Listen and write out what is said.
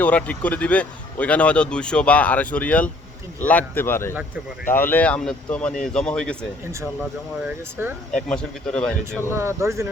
ওরা ঠিক করে দিবে, ওইখানে হয়তো 200 বা 250 রিয়াল লাগতে পারে। লাগতে পারে। তাহলে আপনার তো মানে জমা হয়ে গেছে? ইনশাআল্লাহ জমা হয়ে গেছে। এক মাসের ভিতরে বাইরে যাবো। ইনশাআল্লাহ 10 দিনের।